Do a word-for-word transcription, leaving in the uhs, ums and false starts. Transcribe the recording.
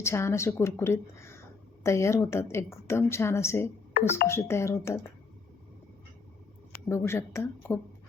छान असे कुरकुरीत तयार होतात, एकदम छान असे खुसखुशीत तयार होतात. बघू शकता खूप.